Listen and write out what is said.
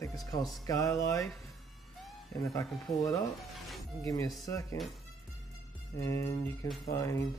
Think it's called Skylife, and if I can pull it up, give me a second, and you can find